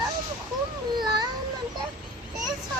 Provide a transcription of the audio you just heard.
खूप लहान होते ते.